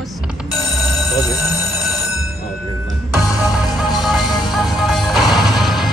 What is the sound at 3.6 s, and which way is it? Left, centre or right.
Music, centre.